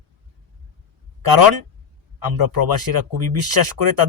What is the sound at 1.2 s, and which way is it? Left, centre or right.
Speech, right.